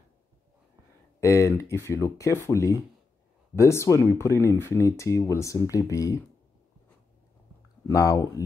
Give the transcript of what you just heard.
And if you look carefully, this one we put in infinity will simply be now.